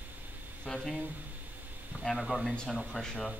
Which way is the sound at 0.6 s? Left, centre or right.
Centre.